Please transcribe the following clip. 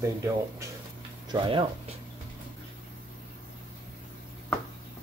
They don't dry out.